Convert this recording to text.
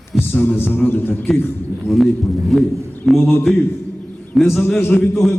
І саме заради таких, як вони полягли, молодих, незалежно від того,